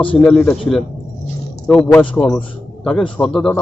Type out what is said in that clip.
Senior leader ছিলেন এবং বয়স্ক মানুষ, তাকে শ্রদ্ধা দেওয়াটা।